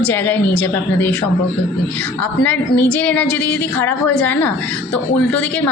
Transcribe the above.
জায়গায় নিয়ে যাবে আপনাদের এই সম্পর্ককে। আপনার নিজের এনার্জি যদি খারাপ হয়ে যায় না, তো উল্টো দিকের।